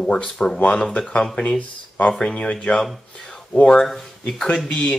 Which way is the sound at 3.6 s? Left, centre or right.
Centre.